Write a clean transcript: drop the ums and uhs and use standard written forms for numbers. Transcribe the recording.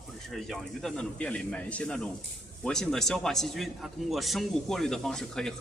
或者是养鱼的那种店里买一些那种活性的硝化细菌，它通过生物过滤的方式可以。